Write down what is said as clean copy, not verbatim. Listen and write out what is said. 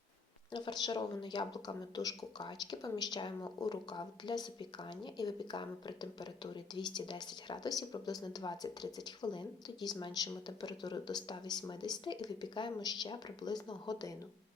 Нафаршировану яблуками тушку качки поміщаємо у рукав для запікання і випікаємо при температурі 210 градусів приблизно 20-30 хвилин, тоді зменшуємо температуру до 180 і випікаємо ще приблизно годину.